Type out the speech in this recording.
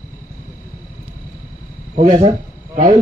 हो गया सर। राहुल।